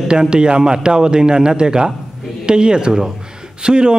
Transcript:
တန်တရားမှ တာဝတိံသာနတ်သက်က တရက်ဆိုတော့ ဆွေတော်